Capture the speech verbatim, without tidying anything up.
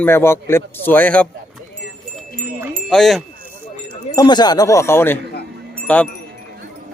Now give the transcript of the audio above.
แม่บอกเล็บสวยครับ เอ้ย ธรรมชาติเนาะพ่อเขานี่ ครับ